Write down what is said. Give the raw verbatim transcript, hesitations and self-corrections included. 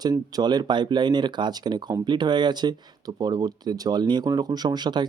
জলের পাইপ লাইনের কাজ এখানে কমপ্লিট হয়ে গেছে, তো পরবর্তীতে জল নিয়ে কোনো রকম সমস্যা থাকছে।